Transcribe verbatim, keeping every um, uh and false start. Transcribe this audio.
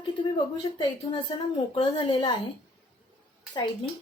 की तुम्ही बघू शकता, इथून असं ना मोकळं झालेलं आहे साईडने.